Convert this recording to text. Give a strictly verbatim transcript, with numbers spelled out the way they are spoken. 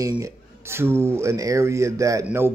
To an area that no.